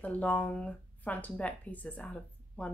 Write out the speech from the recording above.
The long front and back pieces out of one